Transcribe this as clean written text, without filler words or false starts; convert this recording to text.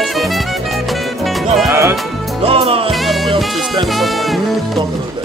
No, hang on. No, hang on. We have to stand somewhere and talk a little bit.